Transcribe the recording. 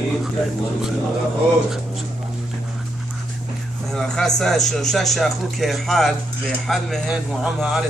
הלכה says, שלושה שאכלו כאחד, ואחד מהן הוא עם הארץ.